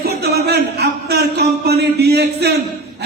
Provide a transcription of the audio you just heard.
করতে পারবেন আপনার কোম্পানি ডিএক্সএন।